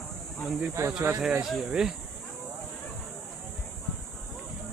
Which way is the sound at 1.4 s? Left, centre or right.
Centre.